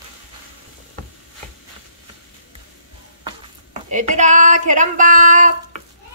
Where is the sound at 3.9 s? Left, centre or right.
Centre.